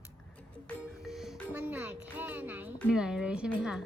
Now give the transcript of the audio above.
มันเหนื่อยแค่ไหน เหนื่อยเลยใช่ไหมคะ?